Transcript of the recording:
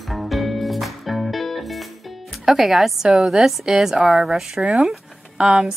Okay guys, so this is our restroom.